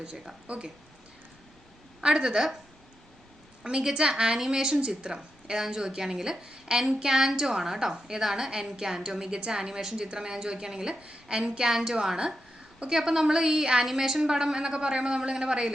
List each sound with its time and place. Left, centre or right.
0.4 s speech: right
2.0 s a woman's voice: centre
3.6 s a woman's voice: centre